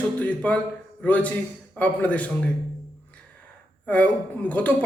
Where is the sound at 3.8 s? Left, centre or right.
Centre.